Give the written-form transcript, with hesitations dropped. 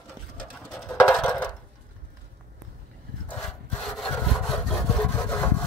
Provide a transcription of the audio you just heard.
(no speech)